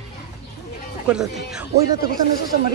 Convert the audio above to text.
Acuérdate. Oiga, ¿te gustan esos amarillos?